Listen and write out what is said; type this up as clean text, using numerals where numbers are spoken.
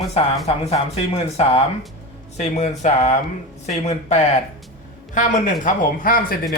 3 33,000 43,000 43,000 48,000 51,000ครับผมห้าม Sentinel.